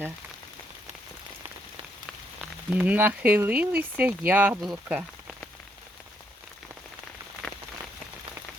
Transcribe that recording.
Нахилилися яблука.